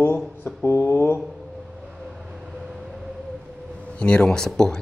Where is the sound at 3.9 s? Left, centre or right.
Centre.